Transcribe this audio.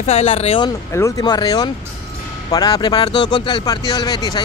El arreón, el último arreón para preparar todo contra el partido del Betis. Ahí.